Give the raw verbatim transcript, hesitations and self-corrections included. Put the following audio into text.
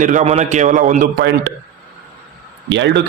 ನಿರ್ಗಮನ ಕೇವಲ ಒಂದು ಪಾಯಿಂಟ್ ಎರಡು.